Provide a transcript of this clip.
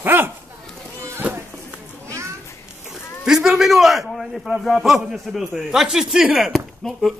Ha? Ty jsi byl minule! To není pravda, posledně jsi byl ty. Tak si stříhnem. No.